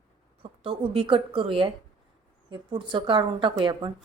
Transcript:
फक्त उभी कट करूया, हे पुढचं काढून टाकूया आपण.